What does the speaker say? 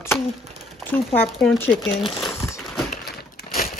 Two popcorn chickens.